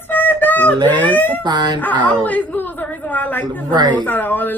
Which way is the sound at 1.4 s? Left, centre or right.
Right.